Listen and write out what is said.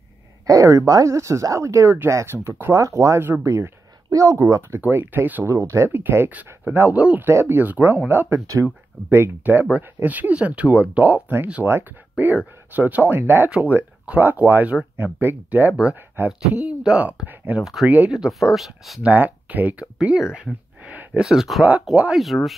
Hey everybody, this is Alligator Jackson for Krauthweiser Beer. We all grew up with the great taste of Little Debbie cakes, but now Little Debbie is growing up into Big Deborah, and she's into adult things like beer. So it's only natural that Krauthweiser and Big Deborah have teamed up and have created the first snack cake beer. This is Krauthweiser's